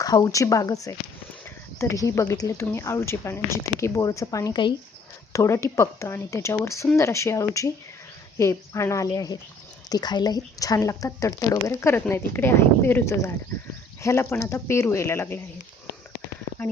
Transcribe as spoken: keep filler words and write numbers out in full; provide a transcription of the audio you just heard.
खाऊची बागच आहे. तर ही बघितले तुम्ही आळूची पानं, जिथे की बोरचं पाणी काही थोडं टिपकतं आणि त्याच्यावर सुंदर अशी आळूची हे पानं आले आहेत. ती खायलाही छान लागतात, तडतड वगैरे करत नाहीत. इकडे आहे पेरूचं झाड, ह्याला पण आता पेरू यायला लागले आहेत. आणि.